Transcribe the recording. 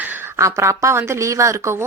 அப்புறம் அப்பா வந்து லீவாக இருக்கவும்.